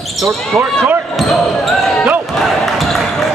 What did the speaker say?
Short, short, short. Go.